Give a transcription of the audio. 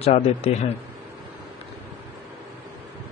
पहुंचा देते हैं।